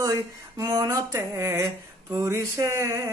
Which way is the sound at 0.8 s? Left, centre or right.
Right.